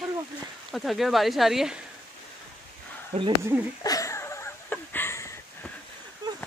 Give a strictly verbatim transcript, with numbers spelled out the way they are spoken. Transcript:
और थक गए, बारिश आ रही है।